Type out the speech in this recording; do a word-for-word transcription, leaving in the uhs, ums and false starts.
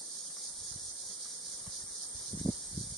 (no speech)